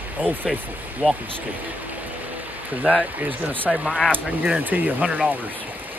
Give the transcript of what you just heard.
Old Faithful walking stick. Because that is gonna save my ass, I can guarantee you $100.